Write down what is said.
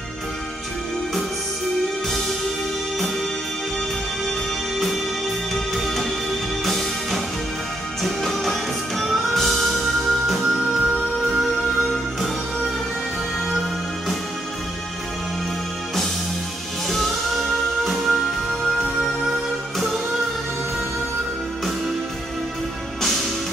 To the sea. Till it's gone forever. Gone forever.